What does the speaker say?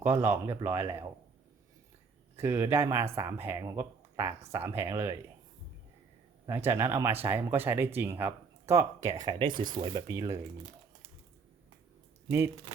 ก็ลองเรียบร้อยแล้ว คือได้มา 3 แผงผมก็ตาก 3 แผงเลย หลังจากนั้นเอามาใช้มันก็ใช้ได้จริงครับ ก็แกะไข่ได้สวยๆแบบนี้เลย นี่